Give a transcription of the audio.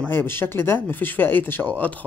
معايا بالشكل ده، مفيش فيها اي تشققات خالص.